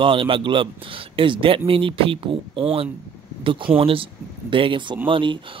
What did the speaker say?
In my glove. Is that many people on the corners begging for money?